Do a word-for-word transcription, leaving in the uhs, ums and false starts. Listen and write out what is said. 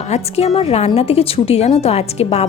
আজকে আমার রান্না থেকে ছুটি, জানো তো, আজকে বাবা।